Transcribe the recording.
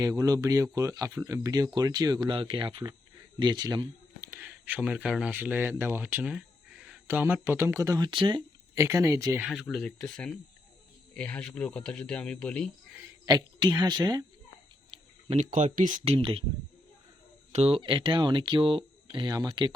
এগুলো ভিডিও করেছি, ওইগুলোকে আপলোড দিয়েছিলাম, সময়ের কারণে আসলে দেওয়া হচ্ছে না। তো আমার প্রথম কথা হচ্ছে, এখানে যে হাঁসগুলো দেখতেছেন, এই হাঁসগুলোর কথা যদি আমি বলি, একটি হাঁসে মানে কয় পিস ডিম দেয়? তো এটা অনেকেও আমাকে।